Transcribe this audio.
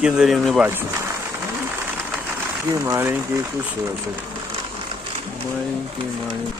Кіндерів не бачу. Такий маленький кусочок. Маленький, маленький.